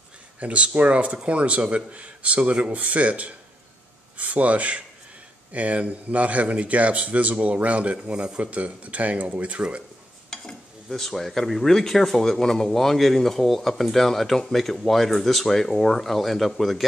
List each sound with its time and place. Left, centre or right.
0.4 s speech: right
10.3 s speech: centre